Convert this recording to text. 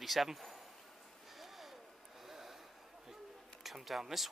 7. We come down this